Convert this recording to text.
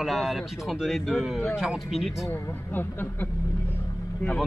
La petite randonnée de 40 minutes avant.